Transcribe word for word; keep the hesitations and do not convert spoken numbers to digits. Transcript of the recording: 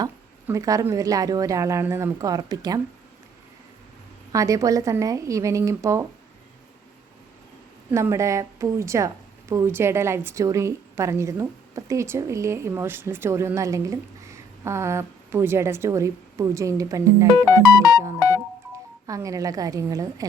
മിക്കവാറും ഇവരിൽ ആരോ ഒരാളാണെന്ന് നമുക്ക് ഉറപ്പിക്കാം. അതേപോലെ തന്നെ ഈവനിങ് ഇപ്പോൾ നമ്മുടെ പൂജ പൂജയുടെ ലൈഫ് സ്റ്റോറി പറഞ്ഞിരുന്നു. പ്രത്യേകിച്ച് വലിയ ഇമോഷണൽ സ്റ്റോറി ഒന്നും അല്ലെങ്കിലും പൂജയുടെ സ്റ്റോറി, പൂജ ഇൻഡിപെൻഡന്റായിട്ട് വർക്കിലേക്ക് വന്നതും അങ്ങനെയുള്ള കാര്യങ്ങൾ.